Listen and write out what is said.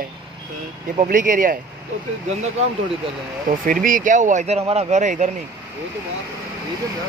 ये public area है। तो फिर गंदा काम थोड़ी कर रहे हैं। तो फिर भी क्या हुआ, इधर हमारा घर है, इधर नहीं। वो तो वहाँ।